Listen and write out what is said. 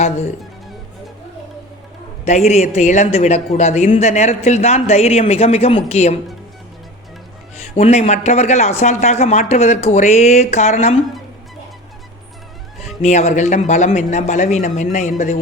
தைரியத்தை இழந்து விடக்கூடாது. இந்த நேரத்தில் தான் தைரியம் மிக மிக முக்கியம். உன்னை மற்றவர்கள் அசால்ட்டாக மாற்றுவதற்கு ஒரே காரணம், நீ அவர்களிடம் பலம் என்ன பலவீனம் என்ன என்பதை.